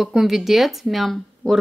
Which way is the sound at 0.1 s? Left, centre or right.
Centre.